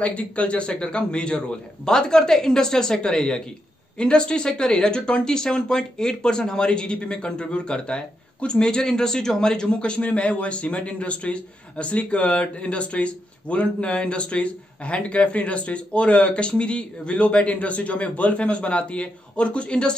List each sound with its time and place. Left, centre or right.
0.0 s speech: left
1.9 s a man's voice: centre